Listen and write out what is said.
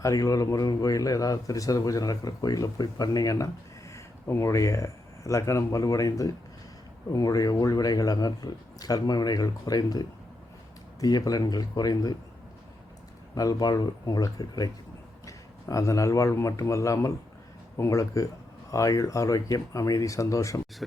அருகில் உள்ள முருகன் கோயிலில் ஏதாவது திரிசத பூஜை நடக்கிற கோயிலில் போய் பண்ணிங்கன்னா உங்களுடைய லக்கணம் வலுவடைந்து உங்களுடைய ஊழ்வினைகள் அகன்று கர்ம வினைகள் குறைந்து தீய பலன்கள் குறைந்து நல்வாழ்வு உங்களுக்கு கிடைக்கும். அந்த நல்வாழ்வு மட்டுமல்லாமல் உங்களுக்கு ஆயுள், ஆரோக்கியம், அமைதி, சந்தோஷம்.